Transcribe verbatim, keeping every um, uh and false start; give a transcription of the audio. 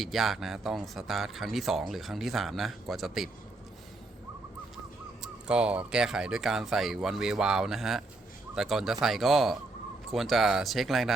ติดยากนะ ต้องสตาร์ทครั้งที่ สอง หรือครั้งที่ สาม นะ กว่าจะติด ก็แก้ไขด้วยการใส่ one way valve นะฮะ แต่ก่อนจะใส่ก็ควรจะเช็คแรงดัน